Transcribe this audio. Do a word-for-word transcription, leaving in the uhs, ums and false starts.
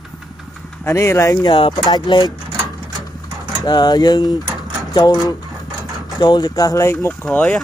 អានេះកន្លែងផ្ដាច់លេខយើងចូលចូលចង្កឹះលេខមុខក្រោយ។